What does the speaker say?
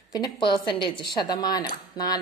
പിന്നെ പെർസെൻറ്റേജ്, ശതമാനം.